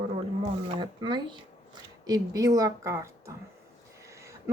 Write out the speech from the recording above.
Король монетний і біла карта.